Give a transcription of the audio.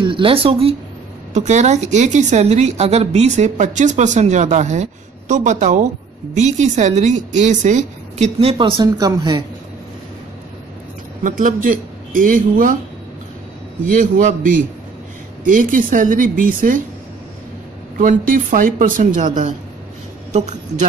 Less होगी। तो कह रहा है कि ए की सैलरी अगर बी से 25% ज़्यादा है तो बताओ बी की सैलरी ए से कितने परसेंट कम है। मतलब जो ए हुआ ये हुआ बी, ए की सैलरी बी से 25% ज़्यादा है तो।